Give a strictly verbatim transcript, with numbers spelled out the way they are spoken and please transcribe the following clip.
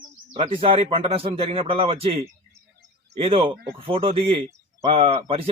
ప్రతిసారి పంట నష్టం జరిగినప్పుడల్లా వచ్చి ఏదో ఒక ఫోటో దిగి ప- పరిశీలన.